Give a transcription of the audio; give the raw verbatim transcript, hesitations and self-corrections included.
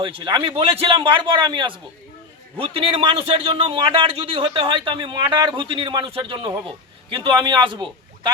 হয়েছিল। আমি বলেছিলাম বারবার আমি আসবো। ভূতনির মানুষের জন্য মার্ডার যদি হতে হয় তো আমি মার্ডার ভূতনির মানুষের জন্য হব, কিন্তু আমি আসবো।